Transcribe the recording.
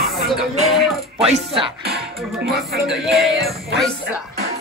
पैसा। पैसा।